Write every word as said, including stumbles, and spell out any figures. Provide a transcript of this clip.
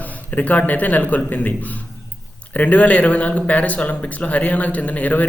రికార్డును అయితే నెలకొల్పింది. రెండు వేల ఇరవై నాలుగు ప్యారిస్ ఒలింపిక్స్లో హర్యానాకు చెందిన ఇరవై.